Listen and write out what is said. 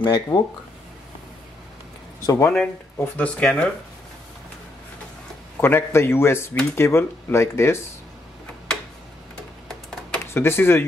MacBook. So one end of the scanner, connect the USB cable like this. So this is a